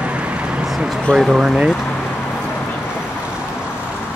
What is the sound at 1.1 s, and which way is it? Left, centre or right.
Speech, centre.